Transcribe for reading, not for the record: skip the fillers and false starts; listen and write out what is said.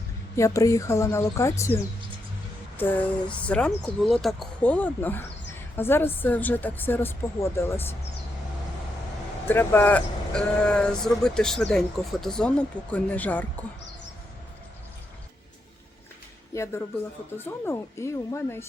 Я приїхала на локацію. Зранку було так холодно, а зараз вже так все розпогодилось. Треба зробити швиденько фотозону, поки не жарко. Я доробила фотозону, і у мене